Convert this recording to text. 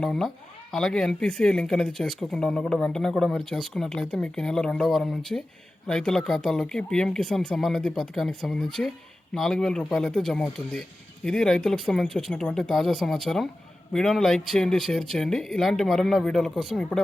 ఉన్నా, అలాగే NPCI link అనేది చేసుకోకుండా ఉన్నా కూడా వెంటనే కూడా మీరు చేసుకున్నట్లయితే మీకు ఈ నెల రెండో వారం నుంచి రైతుల ఖాతాల్లోకి పిఎం కిసాన్ సమ్మాన్ నిధి పథకానికి సంబంధించి 4000 రూపాయలు అయితే జమ అవుతుంది. ఇది రైతులకు సంబంధించి వచ్చినటువంటి తాజా సమాచారం. వీడియోను లైక్ చేయండి, షేర్ చేయండి. ఇలాంటి మరిన్ని వీడియోల కోసం ఇప్పుడే.